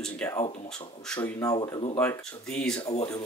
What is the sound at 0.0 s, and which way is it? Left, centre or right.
Speech, centre.